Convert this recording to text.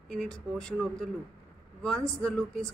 in its portion of the loop. Once the loop is